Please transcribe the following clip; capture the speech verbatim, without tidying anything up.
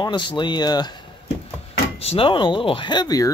Honestly, uh, snowing a little heavier.